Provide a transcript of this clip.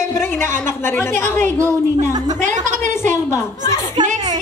Siyempre, inaanak na rin ang Okay, go, Ninang. Meron pa kami reserva. Next.